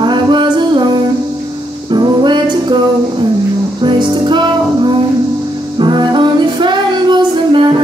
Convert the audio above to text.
I was alone, nowhere to go and no place to call home. My only friend was the man.